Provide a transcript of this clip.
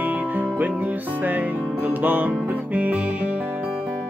When you sang along with me.